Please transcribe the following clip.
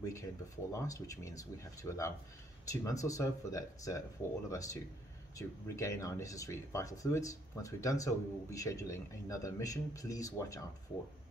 Weekend before last, which means we have to allow 2 months or so for that, for all of us to regain our necessary vital fluids. Once we've done so, we will be scheduling another mission. Please watch out for